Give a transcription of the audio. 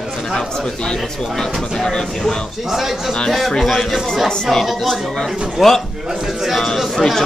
And it helps with the Evilswarm match when they have OPM out. And 3 Vaylantz, it's needed this format. What? 3.